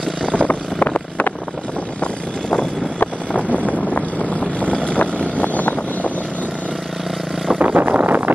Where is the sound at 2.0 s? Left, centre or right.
Left.